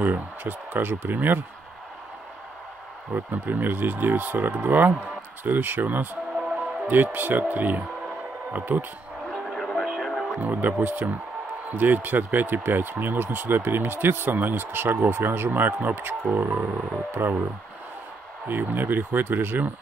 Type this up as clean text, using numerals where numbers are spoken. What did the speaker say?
Сейчас покажу пример. Вот, например, здесь 9:42. Следующее у нас 9:53. А тут, ну вот, допустим, 9:55 и 5. Мне нужно сюда переместиться на несколько шагов. Я нажимаю кнопочку правую. И у меня переходит в режим.